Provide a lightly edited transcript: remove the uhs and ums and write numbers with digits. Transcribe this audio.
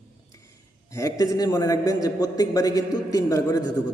হ্যাঁ, একটা জিনিস মনে রাখবেন যে প্রত্যেকবারে কিন্তু তিনবার করে থুতু।